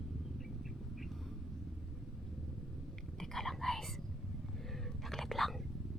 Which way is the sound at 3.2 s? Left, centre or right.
Centre.